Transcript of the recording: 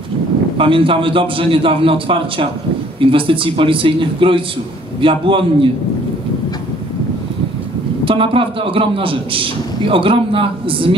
Pamiętamy dobrze niedawne otwarcia inwestycji policyjnych w Grójcu, w Jabłonnie. To naprawdę ogromna rzecz i ogromna zmiana.